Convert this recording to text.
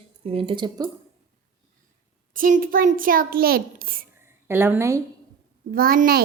ఇవేంటో చెప్పు. చింతపండు చాక్లెట్స్. ఎలా ఉన్నాయి? బాగున్నాయి.